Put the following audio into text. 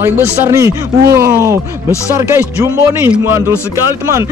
Paling besar nih. Wow, besar guys, jumbo nih, mantul sekali teman.